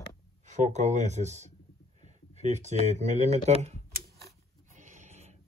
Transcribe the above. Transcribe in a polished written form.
Focal length is 58 millimeter.